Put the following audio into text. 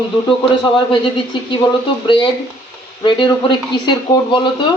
দুটো করে সবার ভেজে দিচ্ছি। কি বলো তো, ব্রেডের উপরে কিসের কোট বলো তো?